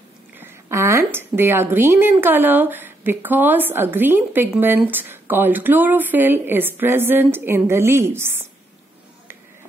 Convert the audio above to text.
And they are green in color because a green pigment called chlorophyll is present in the leaves.